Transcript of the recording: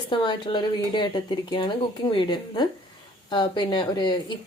വ്യത്യസ്തമായിട്ടുള്ളൊരു video ആയിട്ട് എത്തിയിരിക്കുകയാണ്. Cooking video ആണ്. പിന്നെ ഒരു